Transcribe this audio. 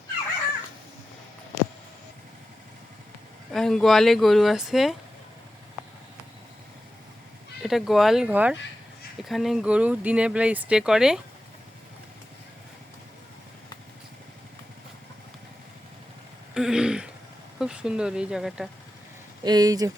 গোয়ালে গরু আছে। এটা গোয়াল ঘর, এখানে গরু দিনের বেলায় স্টে করে। খুব সুন্দর এই জায়গাটা। এই যে।